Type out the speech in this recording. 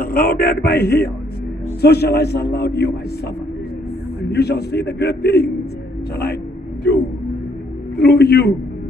Surrounded by hills, so shall I surround you, my servant, and you shall see the great things shall I do through you.